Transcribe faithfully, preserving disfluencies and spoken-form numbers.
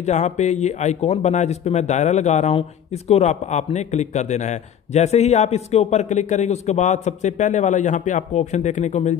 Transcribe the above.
जहाँ पे ये आइकॉन बना है जिस पे मैं दायरा लगा रहा हूँ, इसको आप आपने क्लिक कर देना है। जैसे ही आप इसके ऊपर क्लिक करेंगे उसके बाद सबसे पहले वाला यहाँ पे आपको ऑप्शन देखने को मिल।